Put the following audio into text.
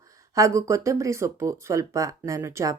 ಹಾಗೂ ಕೊತ್ತಂಬರಿ ಸೊಪ್ಪು ಸ್ವಲ್ಪ ನಾನು ಚಾಪ್.